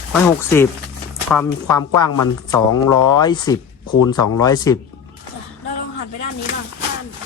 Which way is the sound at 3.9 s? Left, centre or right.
Left.